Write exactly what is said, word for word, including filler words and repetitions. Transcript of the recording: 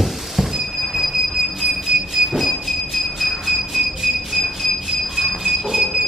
(no speech)